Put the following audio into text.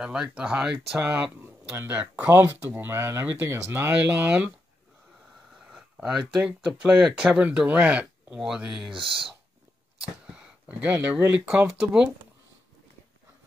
I like the high top, and they're comfortable, man. Everything is nylon. I think the player Kevin Durant wore these. Again, they're really comfortable.